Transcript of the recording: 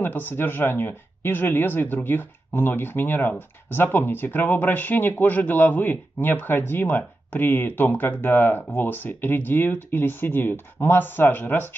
По содержанию и железа, и других многих минералов. Запомните, кровообращение кожи головы необходимо при том, когда волосы редеют или седеют. Массажи.